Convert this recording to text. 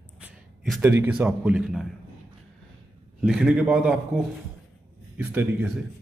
इस तरीके से आपको लिखना है। लिखने के बाद आपको इस तरीके से।